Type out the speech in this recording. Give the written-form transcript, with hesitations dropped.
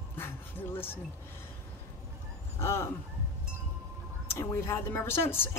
They're listening. And we've had them ever since.